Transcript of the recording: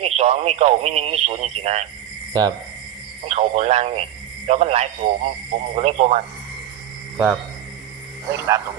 มีสองมีเก้ามีหนึ่งมีศูนย์จังซี่นะ ครับ มันเข้าบนล่างนี่แต่มันหลายตัวผมก็เลยบ่มัก ครับ เลยตัดออก